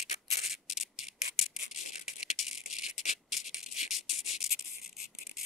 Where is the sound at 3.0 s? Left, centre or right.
Left.